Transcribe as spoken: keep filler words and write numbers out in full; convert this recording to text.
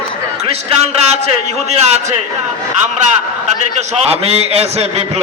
খ্রিস্টানরা আছে, ইহুদিরা আছে, আমরা তাদেরকে আমি এস এ বিপ্লব।